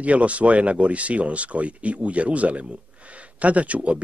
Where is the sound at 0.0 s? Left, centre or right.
Right.